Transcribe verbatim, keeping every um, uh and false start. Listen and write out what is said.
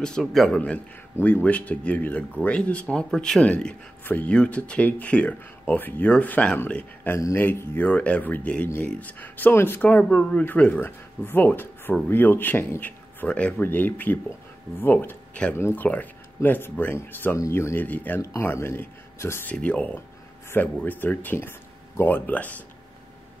Of government, we wish to give you the greatest opportunity for you to take care of your family and make your everyday needs. So in Scarborough Rouge River, vote for real change for everyday people. Vote Kevin Clarke. Let's bring some unity and harmony to City Hall, February thirteenth. God bless.